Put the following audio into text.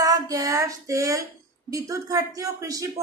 Gas, তেল, বিদ্যুৎ ঘাটতি ও কৃষি।